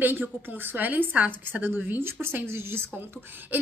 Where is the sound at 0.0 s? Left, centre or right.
Right.